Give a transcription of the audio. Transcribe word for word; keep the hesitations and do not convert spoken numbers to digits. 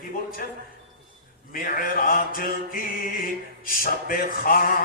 কি বলছেন? মেরাজ কি শবে।